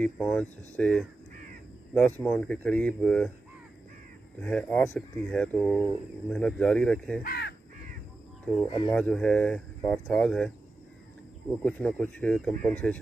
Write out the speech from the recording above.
5 से 10 मन के करीब जो है आ सकती है। तो मेहनत जारी रखें, तो अल्लाह जो है कारसाज़ है, वो कुछ ना कुछ कंपनसेशन।